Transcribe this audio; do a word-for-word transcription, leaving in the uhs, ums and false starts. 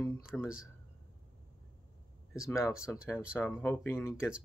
From his his mouth sometimes, so I'm hoping he gets.